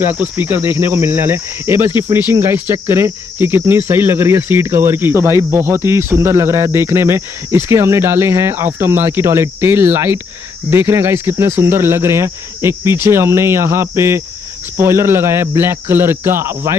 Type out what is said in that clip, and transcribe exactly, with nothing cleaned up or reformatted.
आपको स्पीकर देखने को मिलने वाले हैं। ये बस की finishing guys check करें कि कितनी सही लग रही है सीट कवर की, तो भाई बहुत ही सुंदर लग रहा है देखने में। इसके हमने डाले हैं आफ्टर मार्केट वाले टेल लाइट, देख रहे हैं गाइस कितने सुंदर लग रहे हैं। एक पीछे हमने यहाँ पे स्पॉइलर लगाया है ब्लैक कलर का, वाइट।